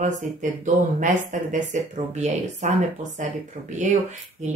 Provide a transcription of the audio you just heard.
Dolazite do mesta gde se probijaju, same po sebi probijaju ili